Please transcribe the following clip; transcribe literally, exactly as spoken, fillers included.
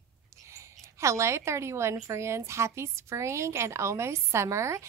Hello, thirty-one friends. Happy spring and almost summer.